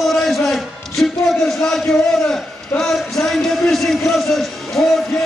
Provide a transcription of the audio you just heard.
Rijswijk. Supporters, laat je horen. Daar zijn de Bissing Crossers voor.